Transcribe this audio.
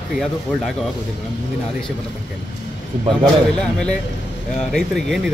ಯಾವುದು ಹೋಲ್ಡ್ ಆಗೋದಿಲ್ಲ ನಮ್ಮ ಮುಂದಿನ ಆದೇಶ ಬರೋ ತನಕ ಇಲ್ಲ. ಬರಗಾಲ. ಇಲ್ಲ. ಆಮೇಲೆ ರೈತರಿಗೆ ಏನಿದೆ.